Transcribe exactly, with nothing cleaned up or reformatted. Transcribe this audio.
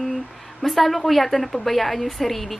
Mas lalo ko yata napabayaan yung sarili.